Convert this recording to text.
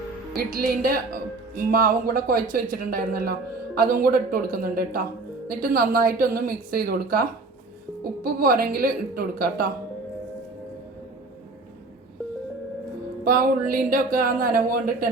ഇഡ്ഡലീന്റെ മാവും കൂടെ കുഴച്ച് വെച്ചിട്ടുണ്ടായിരുന്നല്ലോ, അതും കൂടെ ഇട്ട് കൊടുക്കുന്നുണ്ട് കേട്ടോ. എന്നിട്ട് നന്നായിട്ടൊന്ന് മിക്സ് ചെയ്ത് കൊടുക്കാം. ഉപ്പ് പോരെങ്കിൽ ഇട്ട് കൊടുക്കാം കേട്ടോ. അപ്പോൾ ആ ഉള്ളീന്റെ ഒക്കെ ആ നനവ് കൊണ്ടിട്ട്.